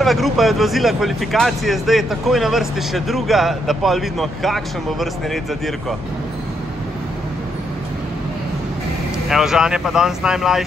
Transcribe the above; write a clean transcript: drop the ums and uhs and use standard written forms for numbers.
Prva grupa je odvozila kvalifikacije, zdaj je takoj na vrsti še druga, da pol vidimo, kakšen bo vrstni red za dirko. Evo, Žan je pa danes najmlajši.